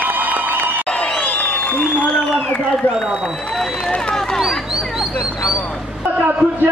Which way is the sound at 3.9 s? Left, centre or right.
Centre.